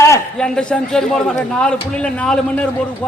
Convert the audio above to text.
எந்த சம்சாரம் போட மாட்டேன். 4 புள்ளியில 4 மணி நேரம் போட்டு.